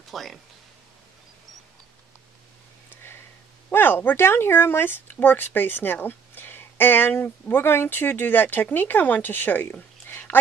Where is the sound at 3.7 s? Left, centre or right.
Left.